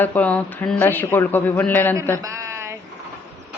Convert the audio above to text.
थंड अशी cold coffee बनल्यानंतर. बाय.